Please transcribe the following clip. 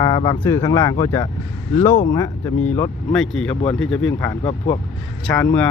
บางซื่อข้างล่างก็จะโล่งนะจะมีรถไม่กี่ขบวนที่จะวิ่งผ่านก็พวกชานเมือง